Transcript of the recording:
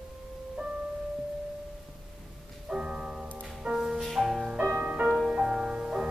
(no speech)